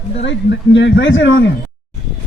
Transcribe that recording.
இந்த ரைட், இங்க right side வாங்க.